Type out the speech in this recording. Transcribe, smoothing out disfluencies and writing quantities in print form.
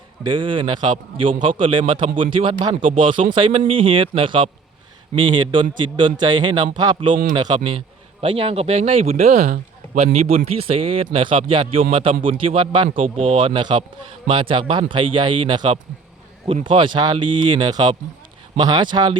เด้อนะครับ โยมเขาก็เลยมาทำบุญที่วัดบ้านกบอสงสัยมันมีเหตุนะครับ มีเหตุดลจิตดลใจให้นำภาพลงนะครับนี่ไปย่างกับแปลงในบุญเด้อวันนี้บุญพิเศษนะครับญาติโยมมาทำบุญที่วัดบ้านเกาบอนะครับ มาจากบ้านไผ่ใหญ่นะครับ คุณพ่อชาลีนะครับ มหาชาลี